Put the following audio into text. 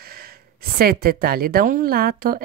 7 tagli da un lato.